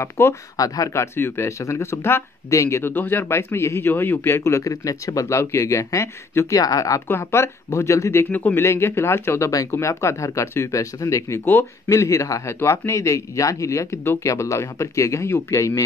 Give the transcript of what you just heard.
आपको आधार कार्ड से UPI registration की सुविधा देंगे। तो 2022 में यही जो है यूपीआई को लेकर इतने अच्छे बदलाव किए गए हैं जो कि आपको यहाँ पर बहुत जल्दी देखने को मिलेंगे। फिलहाल 14 बैंकों में आपका आधार कार्ड से यूपीआई रजिस्ट्रेशन देखने को मिल ही रहा है। तो आपने जान ही लिया कि दो क्या बदलाव यहाँ पर किए गए हैं यूपीआई में।